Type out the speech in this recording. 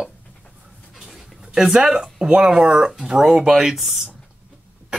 Is that one of our Bro Bites?